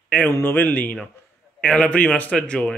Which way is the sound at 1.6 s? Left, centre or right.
Centre.